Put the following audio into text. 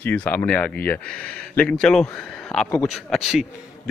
चीज़ सामने आ गई है। लेकिन चलो, आपको कुछ अच्छी।